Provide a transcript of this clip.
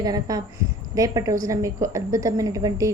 కనుక రేపటి రోజున మీకు అద్భుతమైనటువంటి.